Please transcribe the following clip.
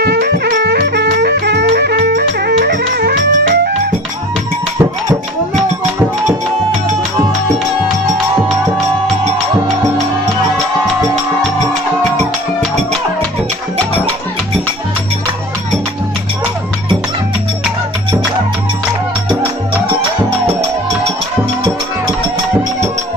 (no speech)